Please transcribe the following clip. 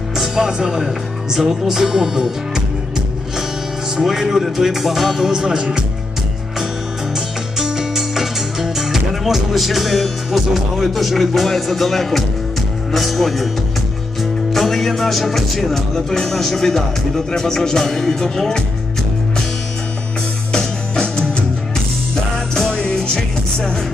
Збазали за одну секунду. Свої люди, то їм багато значить. Я не можу лишити поза увагою те, що відбувається далеко на сході. То не є наша причина, але то є наша біда, і то треба зважати. І тому на твоїх джинсах.